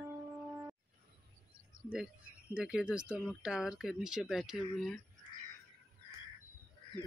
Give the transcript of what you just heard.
देखिए दोस्तों, हम लोग टावर के नीचे बैठे हुए हैं।